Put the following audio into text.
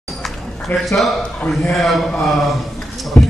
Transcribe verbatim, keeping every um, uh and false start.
Next up, we have uh, a